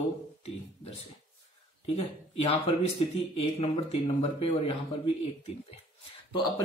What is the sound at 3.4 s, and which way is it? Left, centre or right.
Speech, left.